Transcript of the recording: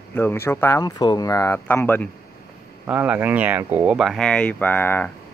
Đường số 8 phường Tam Bình. Đó là căn nhà của bà Hai và.